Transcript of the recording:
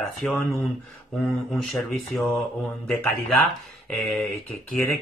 Un servicio de calidad que quiere.